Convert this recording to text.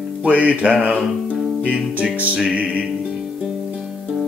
Way down in Dixie.